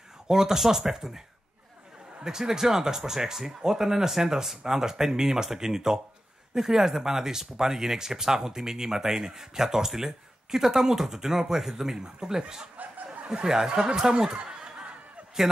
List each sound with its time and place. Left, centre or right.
0.3 s speech: centre
2.2 s speech: centre